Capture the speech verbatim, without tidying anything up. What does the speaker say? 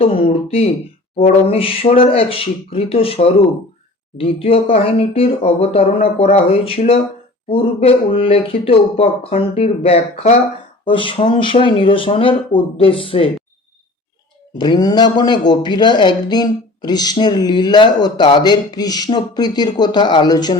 মূর্তি পরমেশ্বরের এক স্বীকৃত স্বরূপ। দ্বিতীয় কাহিনীটির অবতারণা করা হয়েছিল পূর্বে উল্লেখিত উপাখ্যানটির ব্যাখ্যা ও সংশয় নিরসনের উদ্দেশ্যে। বৃন্দাবনে গোপীরা একদিন কৃষ্ণের লীলা ও তাদের কৃষ্ণপ্রীতির কথা আলোচনা।